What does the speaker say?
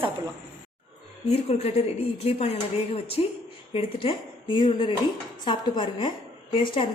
சாப்பிட்லாம். நீர் கொழுக்கட்டை ரெடி. இட்லி பானையில் வேக வச்சு எடுத்துட்டேன். நீர் உருண்டை ரெடி. சாப்பிட்டு பாருங்கள், டேஸ்ட்டாக.